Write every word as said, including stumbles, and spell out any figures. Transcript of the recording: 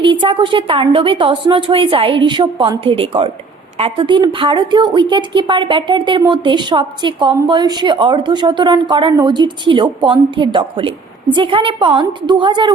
রিচা ঘোষের তাণ্ডবে তছনছ হয়ে যায় ঋষভ পন্থের রেকর্ড। এতদিন ভারতীয় উইকেট কিপার ব্যাটারদের মধ্যে সবচেয়ে কম বয়সে অর্ধশতরান করা নজির ছিল পন্থের দখলে, যেখানে পন্থ দু।